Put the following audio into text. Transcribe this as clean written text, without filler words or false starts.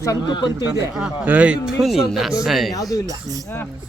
ಸಂತು ಪಂತು ಇದೆ. ಏಯ್ ಥು ನಿನ್ನ. ಯಾವ್ದು ಇಲ್ಲ.